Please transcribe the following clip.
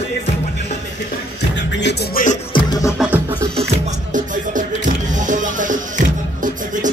Bring it away.